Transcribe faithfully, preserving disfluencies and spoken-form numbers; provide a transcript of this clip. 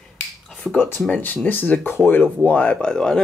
I forgot to mention this is a coil of wire, by the way. I know